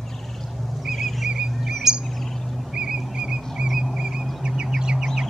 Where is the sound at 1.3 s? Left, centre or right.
Centre.